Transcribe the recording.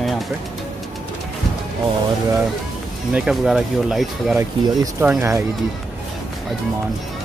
यहाँ पे, और मेकअप वगैरह की और लाइट्स वगैरह की, और इस तरह का है ये जी अजमान।